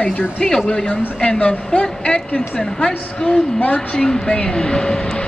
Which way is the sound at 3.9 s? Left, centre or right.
Centre.